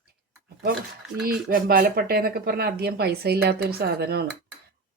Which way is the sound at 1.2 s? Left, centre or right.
Right.